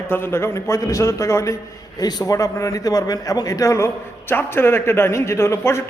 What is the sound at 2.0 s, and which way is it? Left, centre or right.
A man's voice, left.